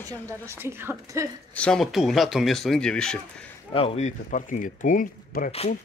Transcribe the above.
Ću onda da stignem. Samo tu, na tom mjestu, nigdje više. Evo, vidite, parking je pun, prepun.